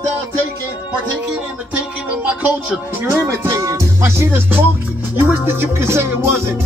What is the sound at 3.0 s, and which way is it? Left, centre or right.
Music, right.